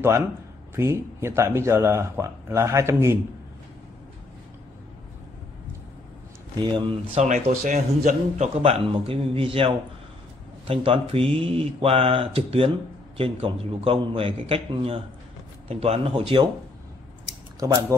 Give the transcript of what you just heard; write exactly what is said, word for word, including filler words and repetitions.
Toán phí hiện tại bây giờ là khoảng là hai trăm nghìn. Thì sau này tôi sẽ hướng dẫn cho các bạn một cái video thanh toán phí qua trực tuyến trên cổng dịch vụ công về cái cách thanh toán hộ chiếu. Các bạn có.